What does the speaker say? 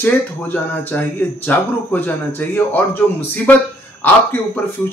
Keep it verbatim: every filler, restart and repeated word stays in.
हो जाना चाहिए, जागरूक हो जाना चाहिए और जो मुसीबत आपके ऊपर फ्यूचर।